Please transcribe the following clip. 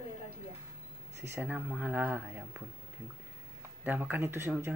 Si Sena malah, ya ampun. Dah makan itu semua.